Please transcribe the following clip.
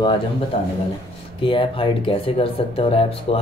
तो आज हम बताने वाले हैं कि ऐप हाइड कैसे कर सकते हैं और ऐप्स को।